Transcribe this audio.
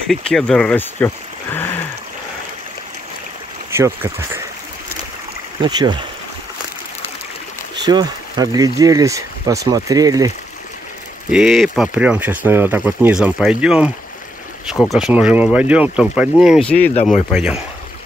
Кедр растет. Четко так. Ну что, все, огляделись, посмотрели. И попрем сейчас, наверное, так вот низом пойдем. Сколько сможем обойдем, потом поднимемся и домой пойдем.